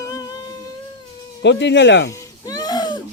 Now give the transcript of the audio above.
Konti na lang.